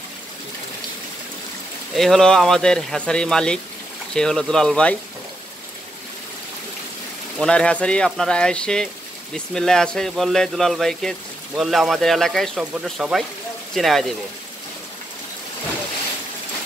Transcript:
এই হলো আমাদের হ্যাচারি মালিক, সে হলো দুলাল ভাই। ওনার হ্যাচারি আপনারা এসে বিসমিল্লাহ আসে বললে, দুলাল ভাইকে বললে আমাদের এলাকায় সম্পূর্ণ সবাই চিনায় দেবে।